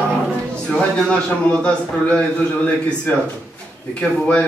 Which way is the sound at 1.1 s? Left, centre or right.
Centre.